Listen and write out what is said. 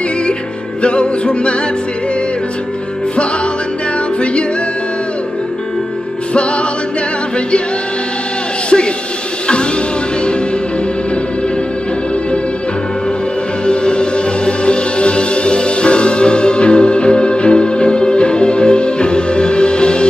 Those were my tears falling down for you, falling down for you. Sing it. I wanna.